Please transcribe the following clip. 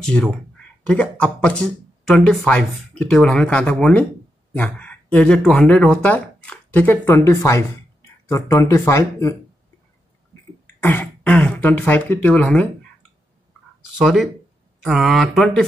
0, ठीक है। अब 25 की टेबल हमें कहाँ तक बोलनी, यहाँ 8 200 होता है, ठीक है। 25, तो 25 की टेबल हमें, सॉरी 25।